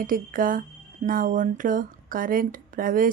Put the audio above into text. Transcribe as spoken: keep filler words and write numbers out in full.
గా నా ఒంట్లో కరెంట్ ప్రవేశించింది.